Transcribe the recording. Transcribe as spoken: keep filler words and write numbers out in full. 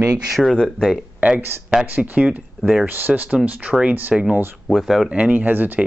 Make sure that they ex- execute their system's trade signals without any hesitation.